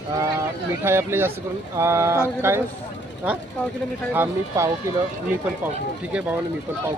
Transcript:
मिठाई आपले जास्त करून काय हा? पाव किलो मिठाई. हा, मी पाव किलो, मी पण पाव किलो. ठीक आहे भावानं, मी पण पाव.